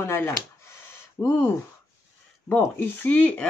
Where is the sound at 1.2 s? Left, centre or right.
Left.